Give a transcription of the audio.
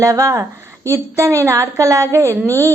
அல்லவா? இத்தனை நாட்களாக நீ